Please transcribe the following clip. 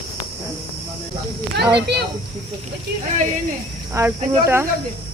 আর পুরোটা।